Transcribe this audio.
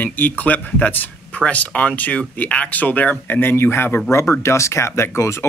An E-clip that's pressed onto the axle there, and then you have a rubber dust cap that goes